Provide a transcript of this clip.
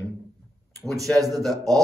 Which says that all